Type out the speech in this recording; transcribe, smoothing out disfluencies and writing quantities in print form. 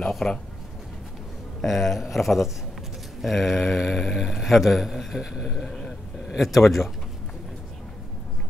أخرى رفضت هذا التوجه.